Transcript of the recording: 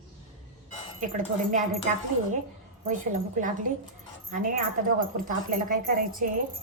इकडे थोडी मॅगी टाकली, वैशूला भूक लागली. आणि आता दोघापुरतं आपल्याला काय करायचे?